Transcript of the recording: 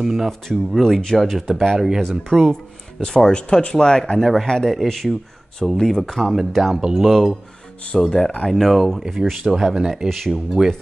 Enough to really judge if the battery has improved. As far as touch lag, I never had that issue, so leave a comment down below so that I know if you're still having that issue with